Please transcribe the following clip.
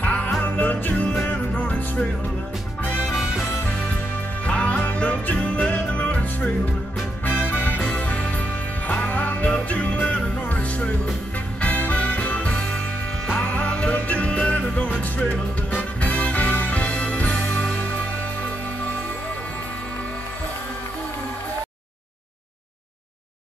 I loved you in an orange trailer. I loved you in an orange trailer. I loved you in an orange trailer. I loved you in an orange trailer.